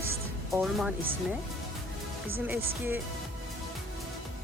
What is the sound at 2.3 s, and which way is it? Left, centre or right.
Speech, centre.